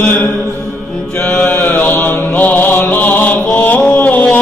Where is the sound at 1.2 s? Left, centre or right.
Left.